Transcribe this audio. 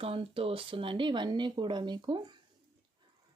కౌంట్తో వస్తుందండి ఇవన్నీ కూడా మీకు.